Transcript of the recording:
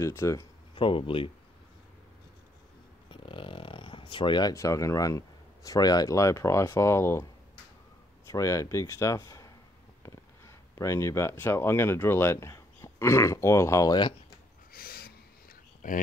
It's probably 3/8, so I can run 3/8 low profile or 3/8 big stuff. Brand new bar. So I'm going to drill that oil hole out.